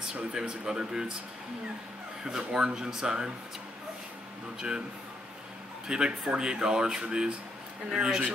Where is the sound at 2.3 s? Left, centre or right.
Centre.